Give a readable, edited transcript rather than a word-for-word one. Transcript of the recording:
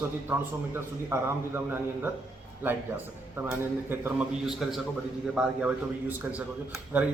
250થી 300 metre સુધી આરામથી તમને આની અંદર લાઇટ જશે. તમે આની અંદર ખેતરમાં બી યુઝ કરી શકો, બધી જગ્યાએ બહાર ગયા હોય તો બી યુઝ કરી શકો છો. ઘરે.